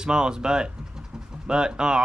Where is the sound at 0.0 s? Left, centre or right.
Centre.